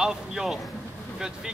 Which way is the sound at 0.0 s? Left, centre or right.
Centre.